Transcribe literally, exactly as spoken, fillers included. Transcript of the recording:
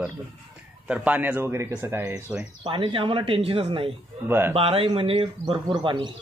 बरं, तर पाण्याचं वगैरे कसं काय आहे सोय? पाण्याची आम्हाला टेन्शनच नाही. बर. बाराही महिने भरपूर पाणी.